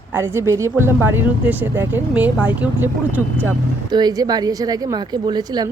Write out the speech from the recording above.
আর এই যে বেরিয়ে পড়লাম বাড়ির উদ্দেশ্যে, দেখেন মেয়ে বাইকে উঠলে পুরো চুপচাপ। তো এই যে বাড়ি আসার আগে মাকে বলেছিলাম।